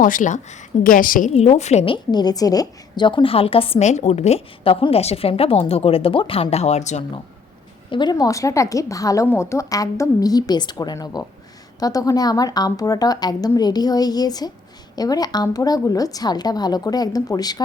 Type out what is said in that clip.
মশলা গ্যাসে লো ফ্লেমে নেড়ে চেড়ে যখন হালকা স্মেল উঠবে তখন গ্যাসের ফ্লেমটা বন্ধ করে দেবো ঠান্ডা হওয়ার জন্য। এবারে মশলাটাকে ভালো মতো একদম মিহি পেস্ট করে নেব। ততক্ষণে আমার আমপোড়াটাও একদম রেডি হয়ে গিয়েছে। এবারে আমপোড়াগুলো ছালটা ভালো করে একদম পরিষ্কার।